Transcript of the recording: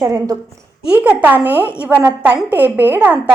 ಈಗ ತಾನೇ ಇವನ ತಂಟೆ ಬೇಡ ಅಂತ.